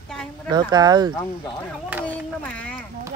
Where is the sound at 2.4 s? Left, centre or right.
Centre.